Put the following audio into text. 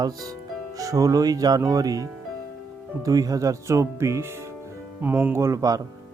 আজ 16ই জানুয়ারি 2024 মঙ্গলবার।